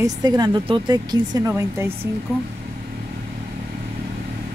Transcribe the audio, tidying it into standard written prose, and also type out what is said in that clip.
Este grandotote, $15.95.